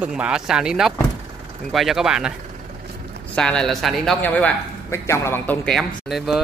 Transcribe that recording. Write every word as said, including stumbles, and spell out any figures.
Bừng mở sàn inox. Mình quay cho các bạn này. Sàn này là sàn inox nha mấy bạn. Bên trong là bằng tôn kẽm. Đến với.